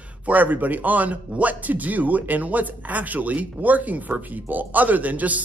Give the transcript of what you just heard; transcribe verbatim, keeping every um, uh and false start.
for everybody on what to do and what's actually working for people other than just